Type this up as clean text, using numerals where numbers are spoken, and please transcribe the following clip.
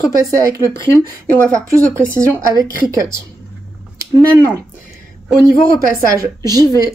Repasser avec le Prime et on va faire plus de précision avec Cricut. Maintenant, au niveau repassage, j'y vais.